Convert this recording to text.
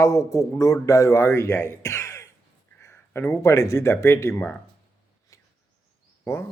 આવો કોક દોઢ ડાયો આવી જાય અને ઉપાડે સીધા પેટીમાં. હો.